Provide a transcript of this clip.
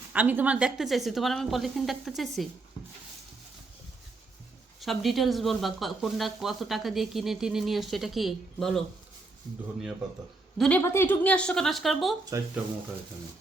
আমি তোমার দেখতে চাইছি, তোমার আমি পলিথিন দেখতে চাইছি। সব ডিটেলস বলবা, কোনটা কত টাকা দিয়ে কিনে টিনে নিয়ে আসছো, এটা কি বলো। ধনিয়া পাতা। ধনিয়া পাতা এটুক নিয়ে আসছো কেন আজকাল? চারটা মোটা এখানে।